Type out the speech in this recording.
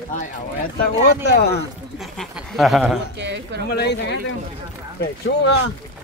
Ay, ahora esta gota. ¿Cómo le dicen esto? Pechuga.